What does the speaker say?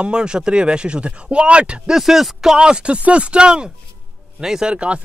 Brahmin, Kshatriya, Vaishya, Shudra. What? This is caste system. नहीं sir, cast.